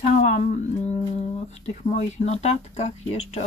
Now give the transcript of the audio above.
Pisałam w tych moich notatkach jeszcze.